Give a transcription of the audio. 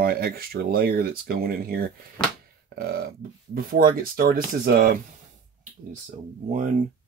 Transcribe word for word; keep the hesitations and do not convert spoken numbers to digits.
My extra layer that's going in here. Uh, before I get started, this is a, it's a one.